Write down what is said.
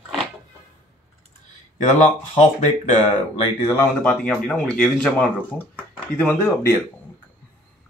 இதெல்லாம் half packed light. இதெல்லாம் வந்து பார்த்தீங்க அப்படின்னா உங்களுக்கு எரிஞ்ச மாதிரி இருக்கும். இது வந்து அப்படியே இருக்கும் உங்களுக்கு.